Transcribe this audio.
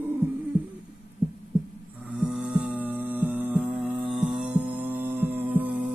(no speech)